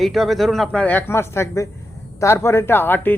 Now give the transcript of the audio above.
এই টবে ধরুন আপনার 1 মাস থাকবে, তারপর এটা 8।